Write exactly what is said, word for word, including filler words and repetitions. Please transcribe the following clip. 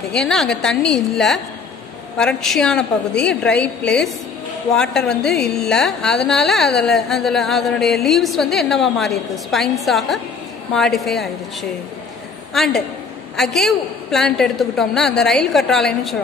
ஏன்னா அங்கே தண்ணி இல்லை, வறட்சியான பகுதி, try place, water வந்து இல்லை. அதனால் அதில் அதில் அதனுடைய லீவ்ஸ் வந்து என்னவா மாறி இருக்குது? ஸ்பைன்ஸாக மாடிஃபை ஆயிடுச்சு. And agave plant எடுத்துக்கிட்டோம்னா அந்த ரயில் கற்றாழைன்னு சொல்லுவாங்க.